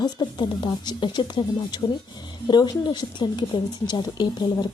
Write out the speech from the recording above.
బృహస్పతి తన నక్షత్రాన్ని మార్చుకుని రోహిణి నక్షత్రానికి ప్రవేశించాడు. ఏప్రిల్ వరకు.